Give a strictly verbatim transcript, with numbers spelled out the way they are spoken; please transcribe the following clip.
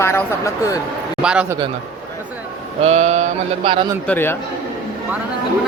बारा वाजता आपला कळ, बारा वाजता करणार. अं, म्हणलं बारा नंतर या. बारा नंतर.